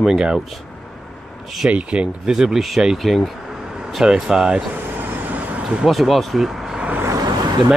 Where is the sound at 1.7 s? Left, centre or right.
Right.